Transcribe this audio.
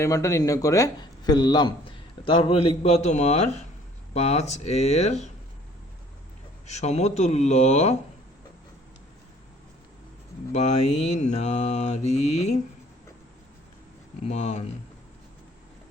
মানটা নির্ণয় করে ফেললাম। তারপরে লিখবা তোমার 5 এর সমতুল্য বাইনারি মান।